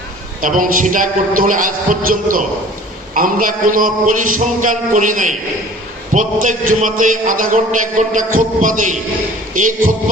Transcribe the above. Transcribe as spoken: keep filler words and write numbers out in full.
এবং সেটা করতে হলে আজ পর্যন্ত আমরা কোনো পরিসংখ্যান করি নাই। প্রত্যেক জুমাতে আধা ঘন্টা, এক ঘন্টা খুতবা দেই। এই খুতবা।